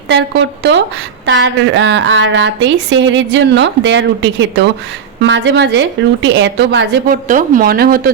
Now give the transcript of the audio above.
ইফতার করতো তার, আর রাতেই সেহরির জন্য দেয়া রুটি খেত। মাঝে মাঝে রুটি এত বাজে পড়তো, মনে হতো।